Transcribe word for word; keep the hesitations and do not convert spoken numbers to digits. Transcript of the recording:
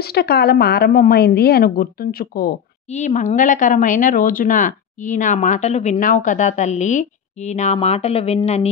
అదృష్టకాలం ఆరంభమైంది అని గుర్తుంచుకో. ఈ మంగళకరమైన రోజున ఈ నా మాటలు విన్నావు కదా తల్లి. ఈ నా మాటలు విన్న.